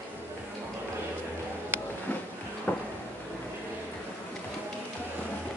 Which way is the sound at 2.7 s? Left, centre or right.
Centre.